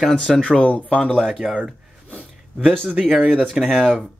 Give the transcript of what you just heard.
Central Fond du Lac yard. This is the area that's going to have